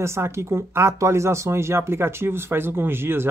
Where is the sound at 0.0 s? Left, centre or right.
Right.